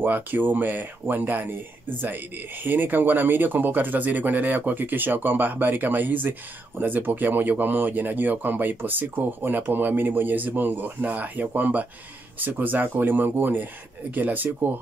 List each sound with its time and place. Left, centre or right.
0.0 s speech: right